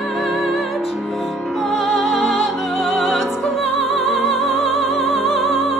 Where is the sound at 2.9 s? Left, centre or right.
Centre.